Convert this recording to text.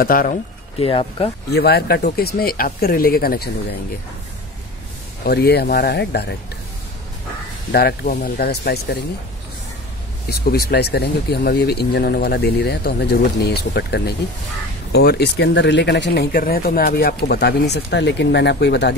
बता रहा हूँ कि आपका ये वायर कट होके इसमें आपके रिले के कनेक्शन हो जाएंगे। और ये हमारा है डायरेक्ट। डायरेक्ट को हम हल्का सा स्प्लाइस करेंगे, इसको भी स्प्लाइस करेंगे क्योंकि हम अभी अभी इंजन होने वाला दे नहीं रहे हैं, तो हमें ज़रूरत नहीं है इसको कट करने की। और इसके अंदर रिले कनेक्शन नहीं कर रहे हैं तो मैं अभी आपको बता भी नहीं सकता, लेकिन मैंने आपको ये बता दिया।